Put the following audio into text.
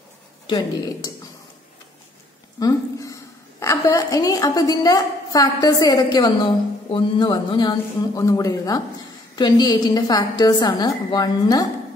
28. അപ്പൊ ഇതിന്റെ ഫാക്ടേഴ്സ് ഏതൊക്കെ വന്നു? ഒന്ന് വന്നു, ഞാൻ ഒന്നും കൂടെ എഴുതാം. 28-ന്റെ ഫാക്ടേഴ്സ് ആണ് 1.